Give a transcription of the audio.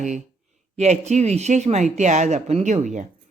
याची विशेष माहिती आज आपण घेऊया.